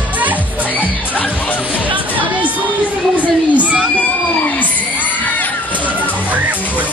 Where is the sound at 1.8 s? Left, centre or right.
Right.